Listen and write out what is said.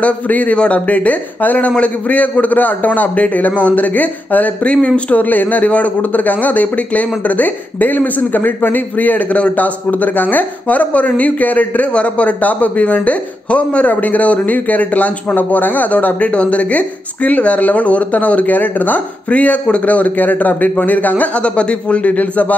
Free reward update, அதில் நம்மளுக்கு ஃப்ரீயாக கொடுக்குற அட்டவணை அப்டேட் எல்லாமே வந்திருக்கு. அதில் ப்ரீமியம் ஸ்டோரில் என்ன ரிவார்டு கொடுத்துருக்காங்க, அதை எப்படி கிளைம் பண்ணுறது, daily mission complete பண்ணி ஃப்ரீயாக எடுக்கிற ஒரு டாஸ்க் கொடுத்துருக்காங்க. வரப்போகிற நியூ கேரக்டர், வரப்போகிற top up event, Homer அப்படிங்கிற ஒரு new character launch பண்ண போகிறாங்க, அதோட அப்டேட் வந்திருக்கு. ஸ்கில் வேற லெவல், ஒருத்தன ஒரு கேரக்டர் தான் ஃப்ரீயாக கொடுக்குற ஒரு கேரக்டர் அப்டேட் பண்ணியிருக்காங்க. அதை பற்றி ஃபுல் டீட்டெயில்ஸை.